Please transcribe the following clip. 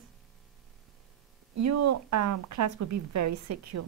Your class will be very secure.